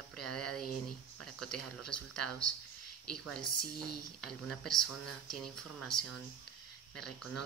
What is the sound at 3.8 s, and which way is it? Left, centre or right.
Speech, left.